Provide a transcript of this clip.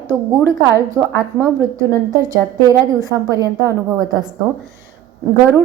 तो गूढ काळ जो आत्मा मृत्यूनंतरच्या 13 दिवसांपर्यंत अनुभवत असतो. गरुड.